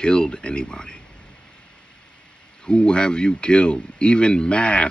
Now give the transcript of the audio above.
Killed anybody? Who have you killed? Even math.